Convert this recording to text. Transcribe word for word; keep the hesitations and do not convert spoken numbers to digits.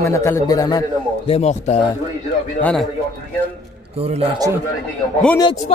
Qilib beraman demoqda. Mana ko'ringlarchi. Bu nechi?